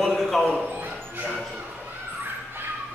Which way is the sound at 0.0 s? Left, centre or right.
Centre.